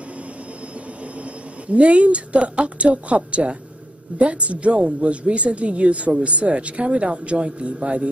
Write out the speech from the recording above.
Named the Octocopter, Bet's drone was recently used for research carried out jointly by the